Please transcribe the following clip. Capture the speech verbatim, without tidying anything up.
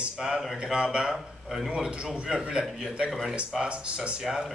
Un grand banc. Euh, nous, on a toujours vu un peu la bibliothèque comme un espace social.